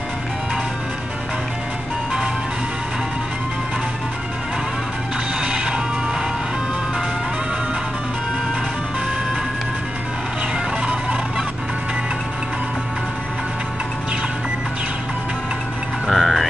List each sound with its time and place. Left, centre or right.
5.4 s music: centre
10.9 s music: right
16.1 s music: centre